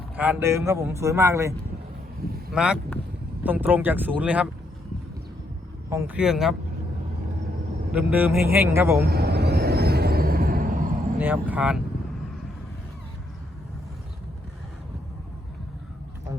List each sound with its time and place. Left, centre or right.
0.2 s speech: centre
5.9 s speech: centre
7.9 s speech: centre
9.0 s vehicle: right
11.2 s speech: centre